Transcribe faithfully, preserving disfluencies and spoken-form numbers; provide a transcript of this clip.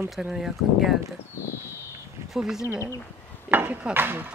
On tane yakın geldi. Bu bizim ev iki katlıydı.